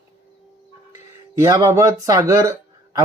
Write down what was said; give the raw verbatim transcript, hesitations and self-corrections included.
याबाबत सागर.